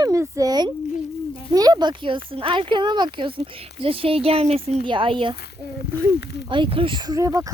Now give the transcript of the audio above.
Misin? Nereye bakıyorsun? Arkana bakıyorsun. Bize şey gelmesin diye ayı. Evet. Ay şuraya bak.